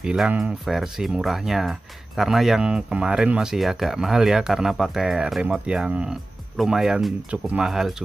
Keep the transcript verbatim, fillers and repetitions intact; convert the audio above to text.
Bilang versi murahnya, karena yang kemarin masih agak mahal ya, karena pakai remote yang lumayan cukup mahal.